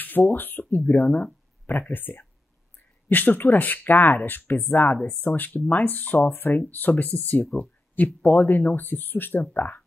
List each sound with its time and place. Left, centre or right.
0.0 s speech: left